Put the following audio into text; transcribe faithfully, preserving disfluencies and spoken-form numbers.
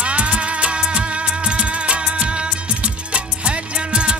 है जनाब।